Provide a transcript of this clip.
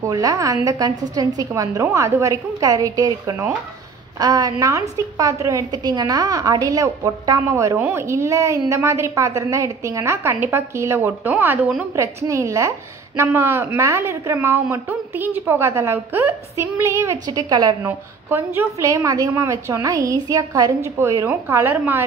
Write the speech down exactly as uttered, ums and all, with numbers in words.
அந்த கன்சிஸ்டன்சிக்கு வந்துடும். அது வரைக்கும் கிளறிட்டே இருக்கணும். நான்ஸ்டிக் பாத்திரம் எடுத்துட்டிங்கன்னா அடியில் ஒட்டாமல் வரும். இல்லை இந்த மாதிரி பாத்திரம் தான் எடுத்திங்கன்னா கண்டிப்பாக கீழே ஒட்டும். அது ஒன்றும் பிரச்சனை இல்லை. நம்ம மேலே இருக்கிற மாவு மட்டும் தீஞ்சு போகாத அளவுக்கு சிம்லேயே வச்சுட்டு கிளறணும். கொஞ்சம் ஃப்ளேம் அதிகமாக வச்சோன்னா ஈஸியாக கரிஞ்சு போயிடும், கலர் மாறி.